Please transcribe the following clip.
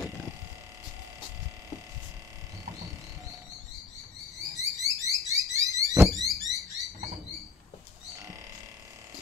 (no speech)